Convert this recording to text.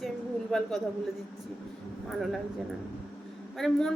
আমি ভুলভাল কথা বলে দিচ্ছি, ভালো লাগছে না, মানে মন।